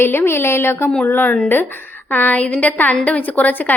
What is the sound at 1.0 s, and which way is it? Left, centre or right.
A woman's voice, left.